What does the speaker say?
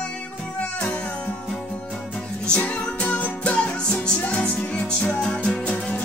Around. You know better, so just keep trying.